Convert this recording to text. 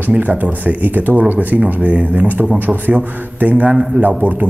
2014 y que todos los vecinos de nuestro consorcio tengan la oportunidad.